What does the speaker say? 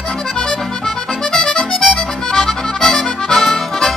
(no speech)